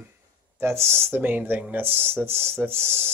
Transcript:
That's the main thing. That's.